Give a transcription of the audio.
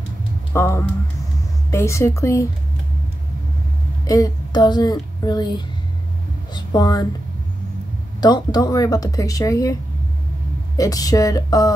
Basically, it doesn't really spawn. Don't worry about the picture right here. It should.